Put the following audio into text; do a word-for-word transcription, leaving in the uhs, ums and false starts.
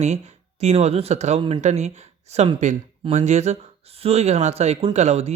तीन वाजून सतरा मिनिटांनी संपेल. म्हणजेच सूर्यग्रहणाचा एकूण कालावधी.